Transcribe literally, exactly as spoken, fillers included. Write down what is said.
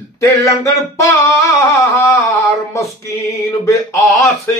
ते लंघन पार मस्कीन बेआस।